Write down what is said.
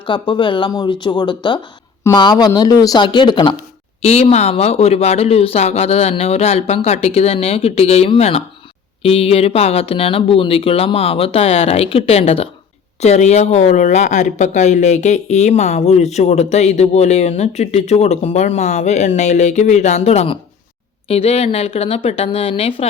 Cup വെള്ളം ഒഴിച്ചു കൊടുത്ത് മാവൊന്ന് ലൂസാക്കി എടുക്കണം. ഈ മാവ് ഒരുപാട് ലൂസാകാതെ തന്നെ ഒരല്പം കട്ടിക്ക് തന്നെ കിട്ടുകയും വേണം. ഈ ഒരു പാകത്തിനാണ് ബൂന്തിക്കുള്ള മാവ് തയ്യാറായി കിട്ടേണ്ടത്. ചെറിയ ഹോളുള്ള അരിപ്പക്കൈയിലേക്ക് ഈ മാവ് ഒഴിച്ചു കൊടുത്ത് ഇതുപോലെയൊന്ന് ചുറ്റിച്ചു കൊടുക്കുമ്പോൾ മാവ് എണ്ണയിലേക്ക് വീഴാൻ തുടങ്ങും. ഇത് എണ്ണയിൽ കിടന്ന് പെട്ടെന്ന് തന്നെ ഫ്രൈ.